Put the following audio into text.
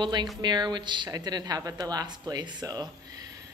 Full-length mirror, which I didn't have at the last place, so.